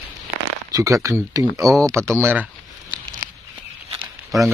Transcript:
Juga genting. Oh, batu merah.